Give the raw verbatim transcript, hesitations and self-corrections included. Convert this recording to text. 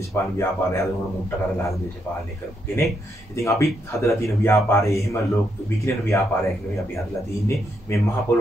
දේශපාලන ව්‍යාපාරය හදනකොට මුට්ට කර ගහලා දේශපාලනය කරපු කෙනෙක්. ඉතින් අපි හදලා තියෙන ව්‍යාපාරය එහෙම ලෝක විකිණෙන ව්‍යාපාරයක් නෙවෙයි අපි හදලා තියෙන්නේ. මේ මහ පොළොව.